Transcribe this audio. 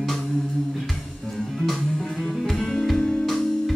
(no speech)